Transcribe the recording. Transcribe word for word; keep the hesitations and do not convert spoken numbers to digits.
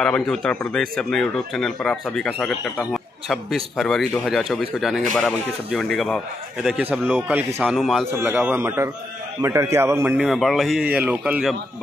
बाराबंकी उत्तर प्रदेश से अपने YouTube channel पर आप सभी का स्वागत करता हूं। छब्बीस फरवरी दो हज़ार चौबीस को जानेंगे बाराबंकी सब्जी मंडी का भाव। ये देखिए सब लोकल किसानों माल सब लगा हुआ है। मटर मटर की आवक मंडी में बढ़ रही है। ये लोकल जब।